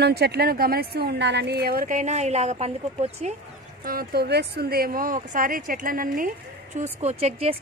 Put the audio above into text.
మనం చెట్లను గమనిస్తూ ఉండాలని, ఎవరికైనా ఇలాగ పందికొక్కు వచ్చి తవ్వేస్తుందేమో ఒకసారి చెట్లనన్నీ చెక్.